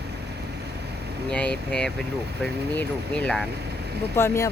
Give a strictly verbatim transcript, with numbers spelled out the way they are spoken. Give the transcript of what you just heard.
ใหญ่แพเป็นลูกเป็นมีลูกมีหลาน บ่ปล่อยเมีย